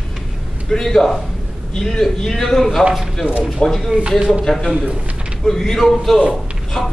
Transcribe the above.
그러니까 인력은 감축되고 조직은 계속 개편되고 그 위로부터 확.